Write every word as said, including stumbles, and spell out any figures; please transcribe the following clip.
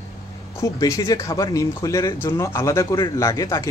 খুব বেশি যে খাবার নিমখোলের জন্য আলাদা করে লাগে তা।